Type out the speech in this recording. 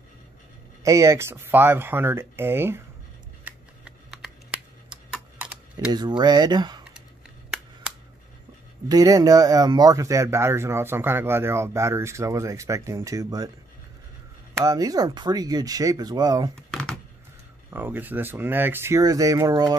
AX500A. It is red. They didn't mark if they had batteries or not, so I'm kind of glad they all have batteries because I wasn't expecting them to. But these are in pretty good shape as well. I'll get to this one next. Here is a Motorola